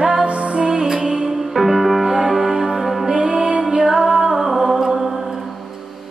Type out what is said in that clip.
I've seen heaven in your.